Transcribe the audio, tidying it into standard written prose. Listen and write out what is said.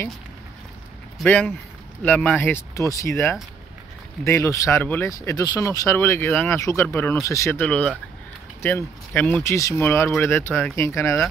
Vean la majestuosidad de los árboles. Estos son los árboles que dan azúcar, pero no sé si te lo da. ¿Entienden? Hay muchísimos árboles de estos aquí en Canadá.